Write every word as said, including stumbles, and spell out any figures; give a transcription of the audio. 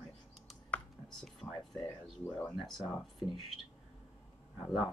That's a five there as well, and that's our finished, our last.